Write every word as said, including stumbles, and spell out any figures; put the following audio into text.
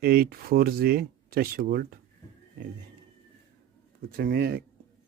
Eight four J চারশো volt. এই যে প্রথমে।